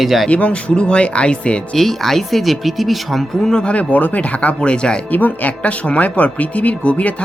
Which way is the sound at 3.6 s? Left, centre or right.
Left.